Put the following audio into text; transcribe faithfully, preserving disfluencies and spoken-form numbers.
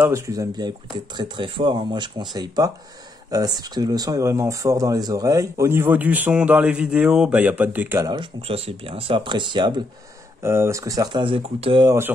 Parce qu'ils aiment bien écouter très très fort, hein. Moi je conseille pas. Euh, c'est parce que le son est vraiment fort dans les oreilles. Au niveau du son dans les vidéos, bah, il n'y a pas de décalage, donc ça c'est bien, c'est appréciable. Euh, parce que certains écouteurs,